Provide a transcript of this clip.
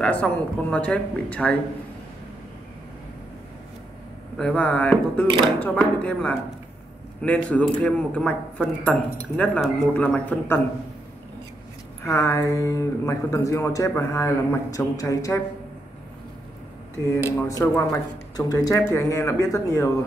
Đã xong một con loa chép bị cháy. Đấy, và em có tư vấn cho bác thêm là nên sử dụng thêm một cái mạch phân tần. Thứ nhất là một là mạch phân tần, hai mạch phân tần riêng loa chép, và hai là mạch chống cháy chép. Thì nói sơ qua mạch chống cháy chép thì anh em đã biết rất nhiều rồi.